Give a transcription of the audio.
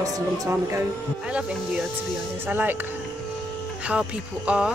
A long time ago. I love India, to be honest. I like how people are.